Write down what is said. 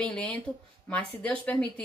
Bem lento, mas se Deus permitir,